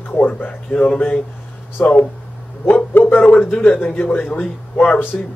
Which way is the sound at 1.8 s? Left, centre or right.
Left.